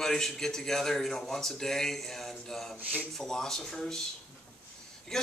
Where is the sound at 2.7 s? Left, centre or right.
Right.